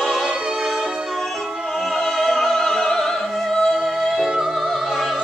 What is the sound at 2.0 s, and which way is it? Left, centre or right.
Opera, centre.